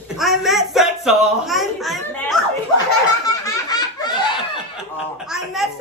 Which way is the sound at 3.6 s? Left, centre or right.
Centre.